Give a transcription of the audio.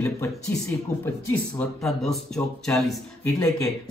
એટલે 25 એકુ 25 વત્તા 10 ચોક 40, એટલે કે